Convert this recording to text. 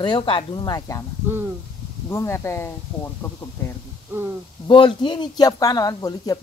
Reo ka duno me acama. Dwoŋ te kuro kop i kom terogi. Bol tye ni cap kan aman bol i cap.